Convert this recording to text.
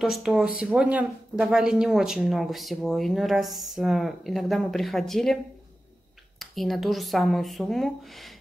То, что сегодня давали не очень много всего. Иной раз, иногда мы приходили и на ту же самую сумму.